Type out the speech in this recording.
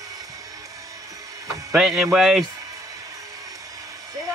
But anyways.